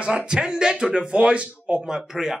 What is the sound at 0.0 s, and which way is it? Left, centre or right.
Speech, centre.